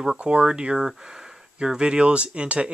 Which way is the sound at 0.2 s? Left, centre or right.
Right.